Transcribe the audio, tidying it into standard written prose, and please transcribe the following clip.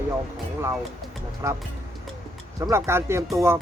ยองของเรานะครับ สำหรับการเตรียมตัว